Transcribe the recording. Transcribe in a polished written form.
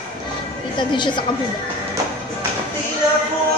Kita din siya sa kabila.